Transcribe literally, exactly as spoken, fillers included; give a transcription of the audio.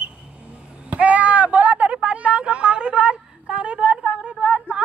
Eh, bola dari Pandang ke Kang Ridwan. Kang Ridwan, Kang Ridwan.